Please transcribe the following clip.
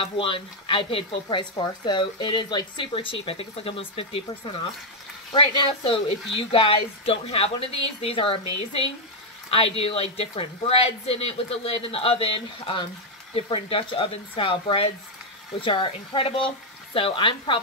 One I paid full price for, so it is like super cheap. I think it's like almost 50% off right now. So if you guys don't have one of these, these are amazing. I do like different breads in it with the lid in the oven, different Dutch oven style breads, which are incredible. So I'm probably